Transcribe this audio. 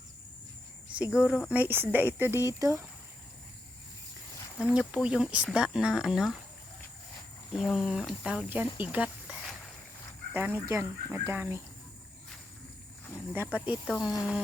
Siguro may isda ito dito. Alam niyo po yung isda na ano, yung ang tawag dyan, igat. Dami dyan, madami. Yan, dapat itong